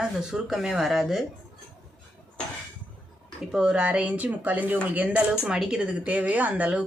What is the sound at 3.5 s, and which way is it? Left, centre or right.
Speech, centre.